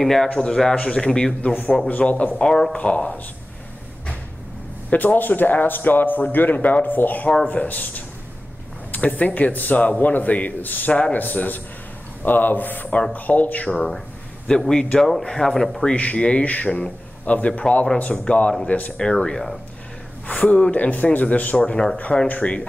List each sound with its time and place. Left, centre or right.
0.0 s speech: centre
1.9 s speech: left
2.4 s speech: centre
2.8 s speech: left
4.8 s a man's voice: left
11.0 s speech: left
11.2 s a man's voice: left
13.7 s speech: centre
15.9 s speech: left
18.7 s a man's voice: left
18.9 s speech: centre
20.3 s a man's voice: left
21.6 s speech: centre
22.3 s speech: left